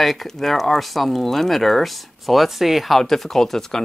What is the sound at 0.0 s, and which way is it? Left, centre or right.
Speech, centre.